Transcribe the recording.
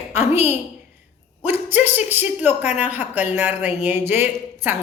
आम्ही उच्च शिक्षित लोकांना हाकलणार नाही आहे, जे चांगले.